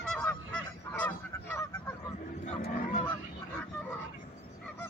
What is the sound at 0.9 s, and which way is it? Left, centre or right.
Honk, centre.